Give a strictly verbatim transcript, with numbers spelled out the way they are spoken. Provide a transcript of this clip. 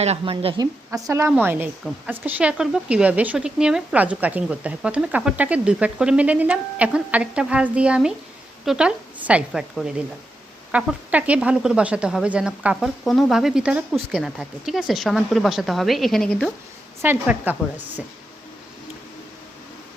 রহমান রহিম, আসসালামু আলাইকুম। আজকে শেয়ার করব কিভাবে সঠিক নিয়মে প্লাজো কাটিং করতে হয়। প্রথমে কাপড়টাকে দুই পাট করে মেলে নিলাম। এখন আরেকটা ভাঁজ দিয়ে আমি টোটাল সাইড পাট করে দিলাম। কাপড়টাকে ভালো করে বসাতে হবে যেন কাপড় কোনোভাবে ভিতরে কুচকে না থাকে, ঠিক আছে? সমান করে বসাতে হবে। এখানে কিন্তু সাইড পাট কাপড় আসছে।